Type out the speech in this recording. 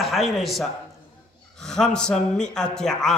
Dhaxaynaysa 500.